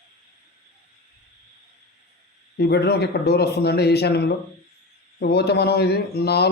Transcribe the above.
ఈ బెడ్రూమ్కి ఇక్కడ డోర్ వస్తుందండి ఈశాన్యంలో. పోతే మనం ఇది 4.